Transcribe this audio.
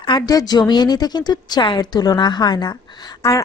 আড্ডা জমিয়ে নিতে কিন্তু চায়ের তুলনা হয় না। আর